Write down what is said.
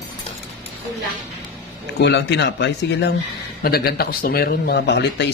Kulang. Kulang tinapay. Sige lang. Madagan ta customer ron, mga palit ta.